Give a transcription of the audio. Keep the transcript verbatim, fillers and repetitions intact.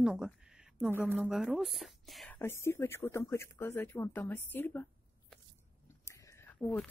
Много, много-много роз. Астильбочку там хочу показать. Вон там астильба. Вот.